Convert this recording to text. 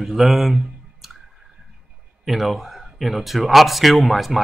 Learn, to upskill my